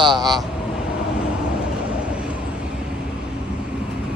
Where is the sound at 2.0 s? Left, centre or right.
Centre.